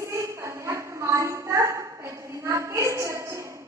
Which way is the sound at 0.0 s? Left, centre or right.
Right.